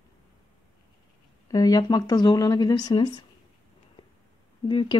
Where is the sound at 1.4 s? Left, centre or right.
Centre.